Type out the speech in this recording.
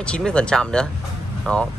90% nữa. Đó.